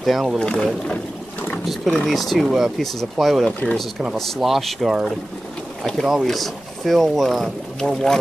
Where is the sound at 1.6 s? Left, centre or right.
Centre.